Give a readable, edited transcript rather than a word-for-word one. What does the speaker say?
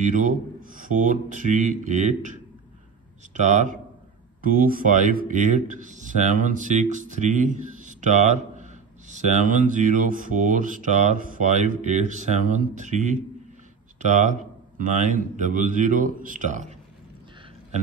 0438 star 258763 star 704 star 5873 star 900 star. And